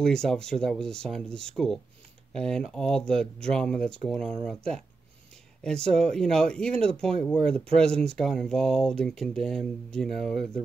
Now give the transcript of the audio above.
Police officer that was assigned to the school, and all the drama that's going on around that. And so, you know, even to the point where the president's gotten involved and condemned, you know, the